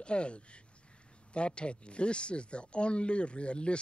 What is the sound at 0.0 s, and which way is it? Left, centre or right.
Speech, left.